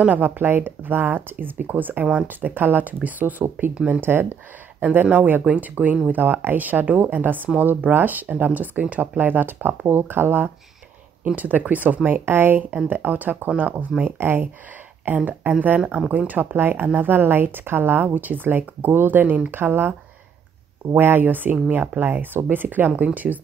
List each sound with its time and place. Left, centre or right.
0.0 s a woman's voice: right
3.7 s speech: right
4.0 s speech: right
4.9 s a woman's voice: right
11.3 s a woman's voice: right
12.8 s a woman's voice: right
19.5 s speech: right
20.9 s a woman's voice: right